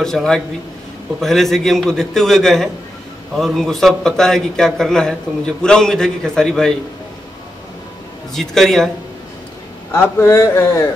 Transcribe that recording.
और चालाक भी। वो पहले से गेम को देखते हुए गए हैं और उनको सब पता है कि क्या करना है। तो मुझे पूरा उम्मीद है कि खेसारी भाई जीत कर ही आए। आप।